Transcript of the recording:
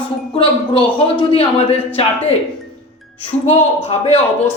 শুক্র গ্রহ যদি আমাদের চার্টে শুভভাবে।